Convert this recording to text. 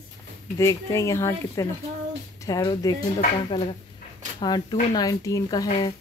देखते हैं यहाँ कितने, ठहरो देखने तो कहाँ का लगा। हाँ 219 का है।